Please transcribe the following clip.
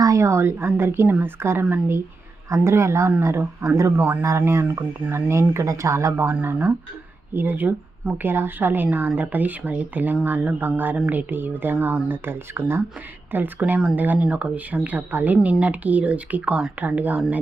Hi all, అందరికీ నమస్కారం అండి. అందరూ ఎలా ఉన్నారు? అందరూ బాగున్నారని అనుకుంటున్నాను. నేను కూడా చాలా బాగున్నాను. ఈరోజు ముఖ్య రాష్ట్రాలైన ఆంధ్రప్రదేశ్ మరియు తెలంగాణలో బంగారం రేటు ఏ విధంగా ఉందో తెలుసుకుందాం. తెలుసుకునే ముందుగా నేను ఒక విషయం చెప్పాలి. నిన్నటికి ఈ రోజుకి కాన్స్టాంట్గా ఉన్నాయి.